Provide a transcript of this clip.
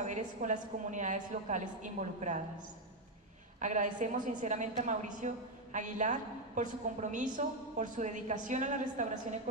Saberes con las comunidades locales involucradas. Agradecemos sinceramente a Mauricio Aguilar por su compromiso, por su dedicación a la restauración ecológica.